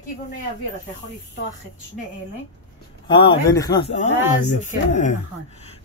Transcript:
כיווני אוויר, אתה יכול לפתוח את שני אלה. ונכנס, יפה. כן, נכון.